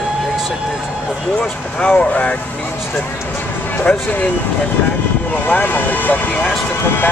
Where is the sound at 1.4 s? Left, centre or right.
Centre.